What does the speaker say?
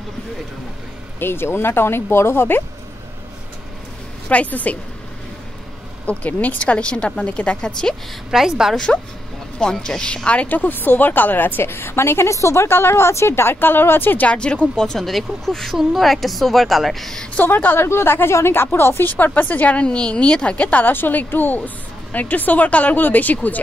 এটার মতোই। এই যে ওড়নাটা অনেক বড় হবে, প্রাইস তো সেম। ওকে, নেক্সট কালেকশনটা আপনাদেরকে দেখাচ্ছি, প্রাইস 1250। আর একটা খুব সোভার কালার আছে, মানে এখানে সোভার কালারও আছে, ডার্ক কালারও আছে, যার যেরকম পছন্দ। দেখুন খুব সুন্দর একটা sober colour. Sober কালারগুলো দেখা যায় অনেক আপুর অফিস পারপাসে যারা নিয়ে থাকে তারা আসলে একটু একটু সোভার কালারগুলো বেশি খুঁজে।